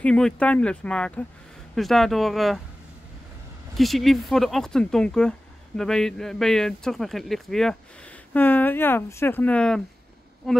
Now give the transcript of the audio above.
Geen mooie timelapse maken. Dus daardoor kies ik liever voor de ochtenddonker. Dan ben je terug met het licht weer. Ja, we zeggen.